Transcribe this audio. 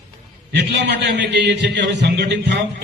એટલા માટે અમે કહીએ છીએ કે હવે સંગઠિત થાવ.